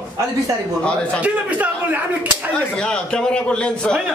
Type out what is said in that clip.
अलि बिस्तारै बोल्नु। किन बिस्तारै बोल्ने? हामीले के खाइरहेछ? यहाँ क्यामेराको लेन्स। होइन।